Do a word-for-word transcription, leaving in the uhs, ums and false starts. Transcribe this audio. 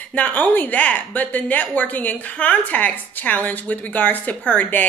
Not only that, but the networking and contacts challenge with regards to per day.